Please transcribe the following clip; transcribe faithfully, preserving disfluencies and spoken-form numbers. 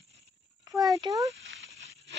Photo.